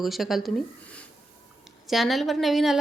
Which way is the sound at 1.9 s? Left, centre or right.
Centre.